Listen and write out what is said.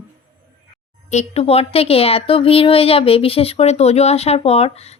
একটু পর থেকে এত ভিড় হয়ে যাবে, বিশেষ করে তোজো আসার পর।